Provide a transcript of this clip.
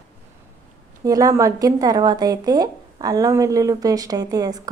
ఇలా మగ్గిన తర్వాత అయితే అల్లం వెల్లుల్లి పేస్ట్ అయితే వేసుకోవాలి.